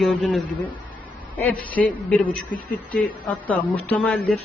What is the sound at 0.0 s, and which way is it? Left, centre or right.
A man's voice, centre.